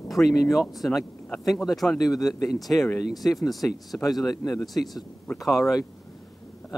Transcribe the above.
Premium yachts, and I think what they're trying to do with the interior, you can see it from the seats. Supposedly, you know, the seats are Recaro.